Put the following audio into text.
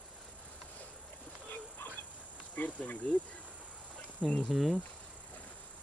Scurt în gât.